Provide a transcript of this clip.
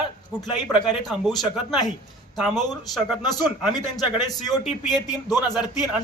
कुठल्याही प्रकारे थांबवू शकत नाही, थांबवू शकत नसून आम्ही त्यांच्याकडे COTPA 3 2003.